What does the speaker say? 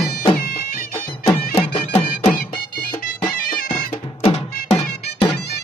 (no speech)